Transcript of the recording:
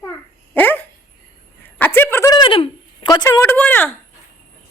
ഏ, അച്ഛൻ ഇപ്പുറത്തൂടെ വരും. കൊച്ചങ്ങോട്ട് പോനാ.